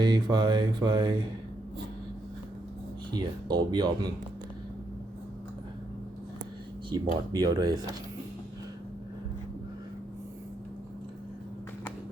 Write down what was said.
ไฟ ไฟ เฮียโตเบี้ยวหนึ่ง คีย์บอร์ดเบี้ยวด้วยสัส